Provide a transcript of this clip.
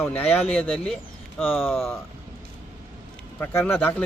ನಾವು ನ್ಯಾಯಾಲಯದಲ್ಲಿ ಪ್ರಕರಣ ದಾಖಲಿಸಿ.